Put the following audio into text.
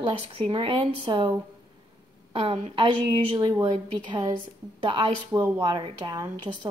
Less creamer in, so as you usually would, because the ice will water it down just a